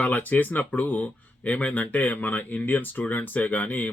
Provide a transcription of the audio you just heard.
అలా చేసినప్పుడు ఏమైందంటే మన ఇండియన్ స్టూడెంట్సే కానీ